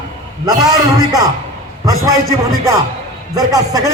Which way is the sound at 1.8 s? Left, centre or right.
Centre.